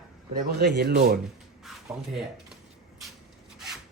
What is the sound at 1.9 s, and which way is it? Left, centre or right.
Speech, centre.